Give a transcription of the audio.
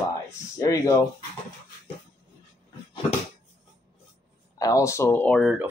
There you go. I also ordered a